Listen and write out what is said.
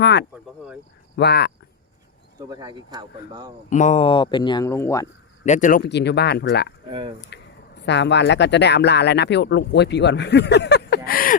ฮอด ก่อนบ่เฮ้ย ว่า ตัวประธานกินข้าวก่อนบ่ บ่เป็นหยังลุงอ้วน เดี๋ยวจะลงไปกินที่บ้านพุ่นละ เออ 3 วันแล้วก็จะได้อำลาแล้วนะพี่ลุง โอ้ย พี่อ้วน